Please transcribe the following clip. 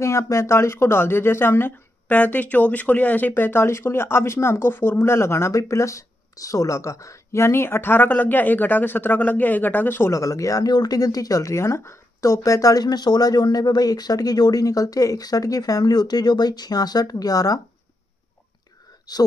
यहाँ 45 को डाल दिया, जैसे हमने 35 24 को लिया ऐसे ही 45 को लिया। अब इसमें हमको फॉर्मूला लगाना भाई प्लस 16 का, यानी 18 का लग गया, एक घटा के 17 का लग गया, एक घटा के 16 का लग गया, यानी उल्टी गिनती चल रही है ना। तो 45 में 16 जोड़ने पे भाई 61 की जोड़ी निकलती है, 61 की फैमिली होती है जो भाई 66 11 16।